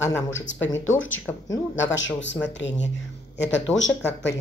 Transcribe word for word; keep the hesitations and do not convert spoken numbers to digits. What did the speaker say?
Она может с помидорчиком, ну, на ваше усмотрение. Это тоже как по